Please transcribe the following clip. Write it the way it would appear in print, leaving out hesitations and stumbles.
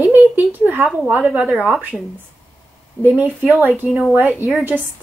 They may think you have a lot of other options. They may feel like, you know what, you're just